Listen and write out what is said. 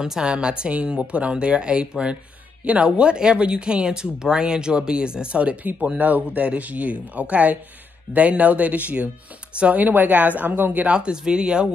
Sometimes my team will put on their apron. You know, whatever you can to brand your business so that people know that it's you, okay? They know that it's you. So anyway, guys, I'm going to get off this video.